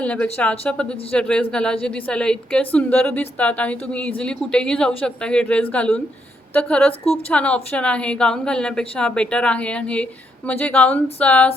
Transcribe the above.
घालण्यापेक्षा अशा पद्धतीचे ड्रेस घाला जे दिसायला इतके सुंदर दिसतात आणि तुम्ही इझिली कुठेही जाऊ शकता हे ड्रेस घालून. तर खरंच खूप छान ऑप्शन आहे, गाऊन घालण्यापेक्षा हा बेटर आहे. आणि हे म्हणजे गाऊनचा.